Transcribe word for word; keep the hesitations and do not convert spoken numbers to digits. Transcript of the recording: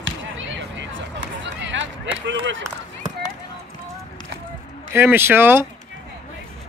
Wait for the whistle. Hey, Michelle.